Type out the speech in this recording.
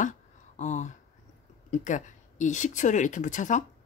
그러니까 이 식초를 이렇게 묻혀서.